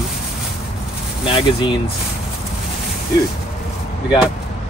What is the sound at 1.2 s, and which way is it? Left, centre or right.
Speech, centre.